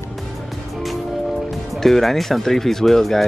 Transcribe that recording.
Dude, I need some three-piece wheels, guys.